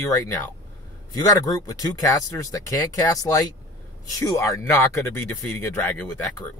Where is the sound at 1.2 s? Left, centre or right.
Centre.